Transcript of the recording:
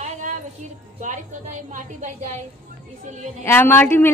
आएगा, फिर बारिश होता है, माटी बह जाए, इसीलिए नहीं। माटी।